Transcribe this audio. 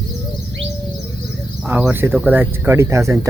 આ વર્ષે તો કદાચ કડી થશે.